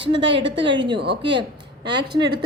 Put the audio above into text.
ഇതാ എടുത്തു കഴിഞ്ഞു. ഓക്കെ, ആക്ഷൻ എടുത്തു.